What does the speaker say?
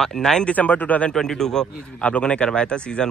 9 दिसंबर 2022 को आप लोगों ने करवाया था सीजन।